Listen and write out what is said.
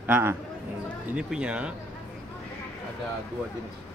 Ini punya ada dua jenis.